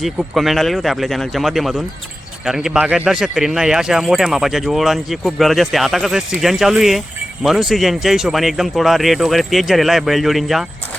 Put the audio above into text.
खूप कमेंट आलेले होते आपल्या चॅनलच्या माध्यमातून, कारण की बागायतदार शेतकऱ्यांना या अशा मोठ्या मापाच्या जोडांची खूप गरज असते. आता कसं सीजन चालू आहे, म्हणून सीजनच्या हिशोबाने एकदम थोडा रेट वगैरे तेज झालेला आहे बैलजोडींच्या.